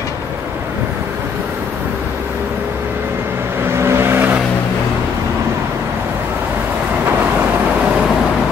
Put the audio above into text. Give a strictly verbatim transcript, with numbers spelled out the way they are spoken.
(no speech)